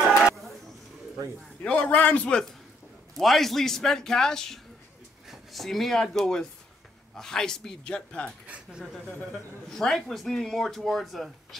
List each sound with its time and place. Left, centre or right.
0.0 s a sound: centre
1.6 s a man's voice: centre
3.2 s a man's voice: centre
8.5 s speech: centre
9.0 s a man's voice: centre
9.7 s speech: centre